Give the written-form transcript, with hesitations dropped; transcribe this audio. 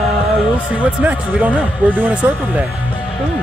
We'll see what's next. We don't know. We're doing a circle today. Boom.